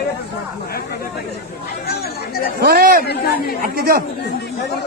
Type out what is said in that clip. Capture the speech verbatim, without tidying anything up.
সোহেব, আটকে যাও।